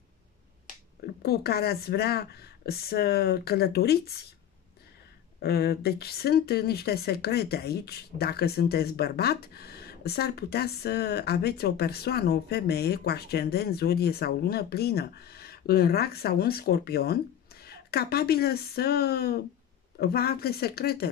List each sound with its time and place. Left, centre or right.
1.2 s speech: left
5.4 s speech: left